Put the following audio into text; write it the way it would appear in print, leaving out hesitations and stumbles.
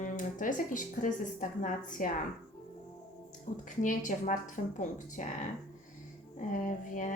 To jest jakiś kryzys, stagnacja, utknięcie w martwym punkcie.